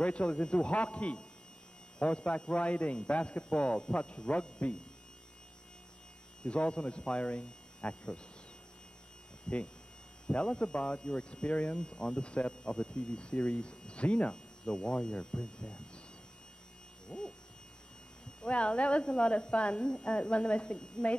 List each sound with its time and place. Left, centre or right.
0.0 s speech: left
6.4 s speech: left
9.5 s speech: left
14.3 s speech: left
17.1 s a sound: left
18.4 s speech: left